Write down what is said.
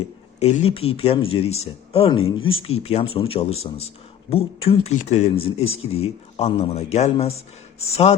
50 ppm üzeri ise, örneğin 100 ppm sonuç alırsanız bu tüm filtrelerinizin eskidiği anlamına gelmez. Sadece